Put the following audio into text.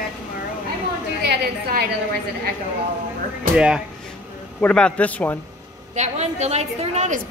I won't do that inside, otherwise it'd echo all over. Yeah. What about this one? That one, the lights, they're not as